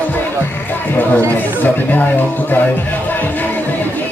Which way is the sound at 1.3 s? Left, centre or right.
Left.